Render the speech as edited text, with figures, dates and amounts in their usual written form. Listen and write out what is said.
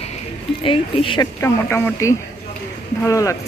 এই টি শার্টটা মোটামুটি ভালো লাগছে।